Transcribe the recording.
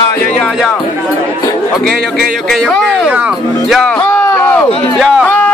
Yo, yo, yo. Ok, yo, yo, yo, yo.